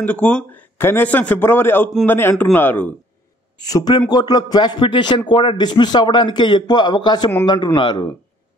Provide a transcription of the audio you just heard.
కనీసం ఫిబ్రవరి అవుతుందని అంటున్నారు. సుప్రీంకోర్టులో క్వాష్ పిటిషన్ కూడా డిస్మిస్ అవ్వడానికే ఎక్కువ అవకాశం ఉందంటున్నారు.